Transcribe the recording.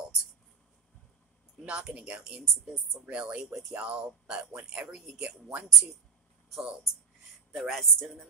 I'm not going to go into this really with y'all, but whenever you get one tooth pulled, the rest of them